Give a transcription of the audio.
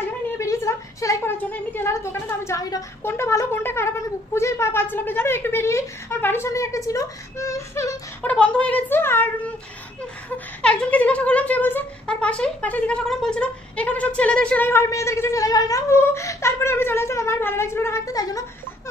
জন্য নিয়ে বেরিয়েছিলাম সেলাই করার জন্য। এমনি টেলারের দোকানে তো আমি যাই না, কোনটা ভালো কোনটা খারাপ আমি খুঁজেই পাচ্ছিলাম না জানো। একটু বেরিয়ে আমার বাড়ির সামনে একটা ছিল, ওটা বন্ধ হয়ে গেছে। আর একজনকে জিজ্ঞাসা করলাম, সে বলছে তার পাশে পাশে জিজ্ঞাসা করলাম, বলছিল এখানে সব ছেলেদের সেলাই হয়, মেয়েদের কিছু সেলাই হয় না। ও তারপরে আমি চলে আসলাম, আমার ভালো লাগছিল না হাঁটতে, তাই জন্য।